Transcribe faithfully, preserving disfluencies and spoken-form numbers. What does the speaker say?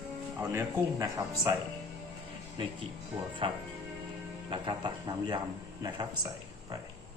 เอาเนื้อกุ้งนะครับใส่ ในกลีบบัวครับ แล้วก็ตักน้ำยำนะครับใส่ไป